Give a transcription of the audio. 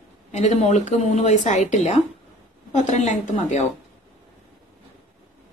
എന്റെ ഇത് മോൾക്ക് 3 വയസ്സായിട്ടില്ല, അപ്പോൾ അത്രയും ലെങ്ത് മതിയാവും.